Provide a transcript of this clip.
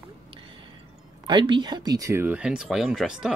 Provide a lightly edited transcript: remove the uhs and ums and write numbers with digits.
I'd be happy to, hence why I'm dressed up.